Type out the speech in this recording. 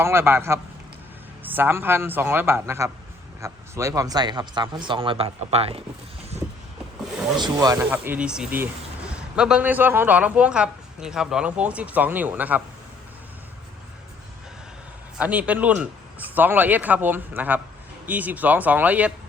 200 บาทครับ 3,200 บาทนะครับครับ สวยพร้อมใส่ครับ 3,200 บาทเอาไป โอ้ชัวร์นะครับ ADCD มาเบิ่งในส่วนของดอกลำโพงครับ นี่ครับ ดอกลำโพง 12 นิ้วนะครับ อันนี้เป็นรุ่น 200S ครับผมนะครับ 22 200S.